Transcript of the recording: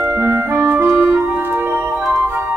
(no speech)